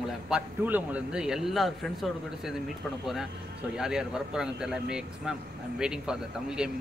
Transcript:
உங்களை பார்ட் 2வில் உங்களை வந்து எல்லா ஃப்ரெண்ட்ஸோட கூட சேர்ந்து மீட் பண்ண போகிறேன். ஸோ யார் யார் வரப்போகிறாங்க தெரியல. Maximum I'm waiting for the Tamil gaming.